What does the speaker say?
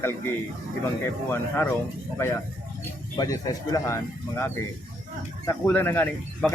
Ki ibang kaipuhan sa harong, o kaya budget sa eskwelahan, mga aki. Sa kulang na ngani, baka.